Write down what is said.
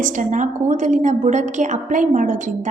ಪೇಸ್ಟನ್ನು ಕೂದಲಿನ ಬುಡಕ್ಕೆ ಅಪ್ಲೈ ಮಾಡೋದ್ರಿಂದ.